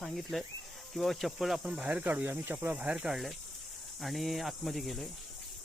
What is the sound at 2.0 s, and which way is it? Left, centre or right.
Speech, right.